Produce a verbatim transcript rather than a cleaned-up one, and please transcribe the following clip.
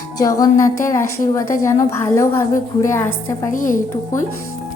জগন্নাথের আশীর্বাদে যেন ভালোভাবে ঘুরে আসতে পারি, এইটুকুই।